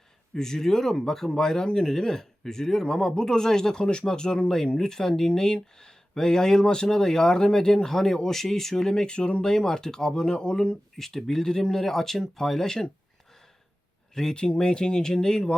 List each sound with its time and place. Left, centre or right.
0.3 s speech: centre
9.1 s speech: left
14.1 s speech: centre